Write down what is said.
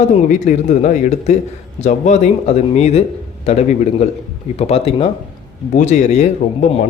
உங்கள் வீட்டில் இருந்ததுன்னா எடுத்து ஜவ்வாதையும் அதன் மீது தடவி விடுங்கள். இப்போ பார்த்தீங்கன்னா பூஜை அறையே ரொம்ப.